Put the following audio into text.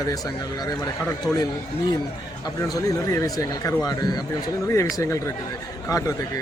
பிரதேசங்கள், அதே மாதிரி கடல் தொழில், மீன் அப்படின்னு சொல்லி நிறைய விஷயங்கள், கருவாடு அப்படின்னு சொல்லி நிறைய விஷயங்கள் இருக்குது காட்டுறதுக்கு.